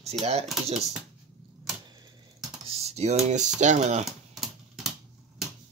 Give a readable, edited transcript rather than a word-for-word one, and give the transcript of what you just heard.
See that? He's just stealing his stamina.